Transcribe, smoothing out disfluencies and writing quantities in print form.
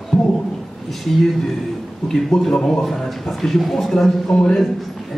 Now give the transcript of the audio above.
Pour essayer de, ok, botola bango bafanatique, parce que je pense que la musique congolaise, elle